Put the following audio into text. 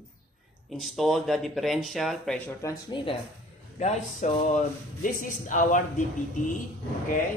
Install the differential pressure transmitter. Guys, so this is our DPT, okay?